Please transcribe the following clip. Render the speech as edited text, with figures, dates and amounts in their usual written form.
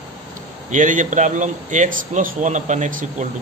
Here is a problem, x plus 1 upon x equal to.